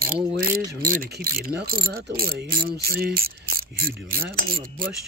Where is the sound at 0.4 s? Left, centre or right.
Right.